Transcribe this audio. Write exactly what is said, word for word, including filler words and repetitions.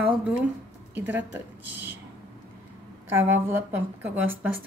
Do hidratante. Com a válvula pump, que eu gosto bastante.